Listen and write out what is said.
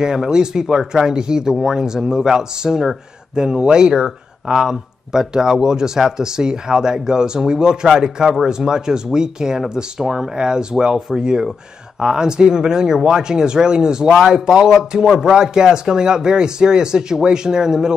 At least people are trying to heed the warnings and move out sooner than later. But we'll just have to see how that goes. And we will try to cover as much as we can of the storm as well for you. I'm Stephen Ben-Nun. You're watching Israeli News Live. Follow up two more broadcasts coming up. Very serious situation there in the Middle